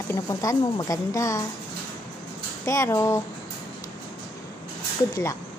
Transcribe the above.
Pinupuntahan mo, maganda. Pero, good luck.